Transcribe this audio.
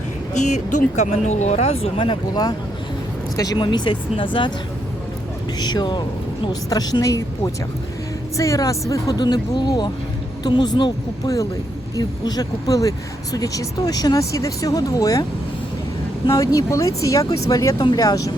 І думка минулого разу у мене була, скажімо, місяць назад, що, ну, страшний потяг. Цей раз виходу не було, тому знов купили. І вже купили, судячи з того, що нас їде всього двоє. На одній полиці якось валетом ляжемо.